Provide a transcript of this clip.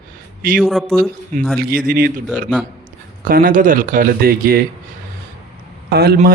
ഈ ഉറപ്പ് നൽകിയതിനെ തുടർന്ന് കനക തൽക്കാലത്തേക്ക് ആത്മ.